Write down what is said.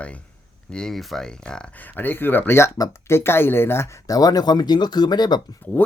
นี่ไม่มีไฟ อันนี้คือแบบระยะแบบใกล้ๆเลยนะ แต่ว่าในความเป็นจริงก็คือไม่ได้แบบโอ้